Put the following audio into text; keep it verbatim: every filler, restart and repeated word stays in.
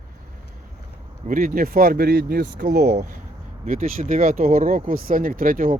В рідній фарбі, рідні скло. дві тисячі дев'ятого року, Сценік третього.